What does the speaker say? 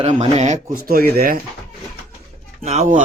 ಮನೆ ಕುಸ್ತೋಗಿದೆ. ನಾವು.